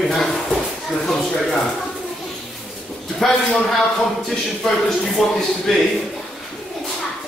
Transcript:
Hand, it's going to come straight round. Depending on how competition focused you want this to be,